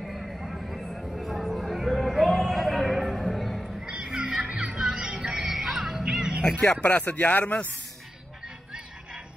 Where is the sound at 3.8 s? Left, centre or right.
Centre.